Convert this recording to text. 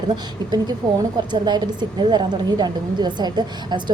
ഇപ്പം എനിക്ക് ഫോൺ കുറച്ച് ചെറുതായിട്ടൊരു സിഗ്നൽ തരാൻ തുടങ്ങി 2-3 ദിവസമായിട്ട്.